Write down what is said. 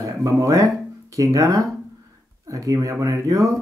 Vamos a ver quién gana. Aquí me voy a poner yo.